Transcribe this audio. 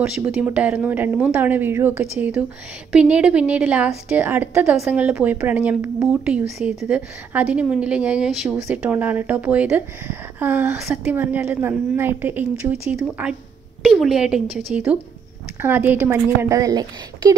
കുറച്ച് ബുദ്ധിമുട്ടായിരുന്നു. 2-3 തവണ വീഴുകയൊക്കെ ചെയ്തു. പിന്നീട് ലാസ്റ്റ് അടുത്ത ദിവസങ്ങളിൽ പോയപ്പോഴാണ് ഞാൻ ബൂട്ട് യൂസ് ചെയ്തത്. അതിന് മുന്നിൽ ഞാൻ ഷൂസ് ഇട്ടുകൊണ്ടാണ് കേട്ടോ പോയത്. സത്യം പറഞ്ഞാൽ നന്നായിട്ട് എൻജോയ് ചെയ്തു, അടിപൊളിയായിട്ട് എൻജോയ് ചെയ്തു. ആദ്യമായിട്ട് മഞ്ഞ് കണ്ടതല്ലേ.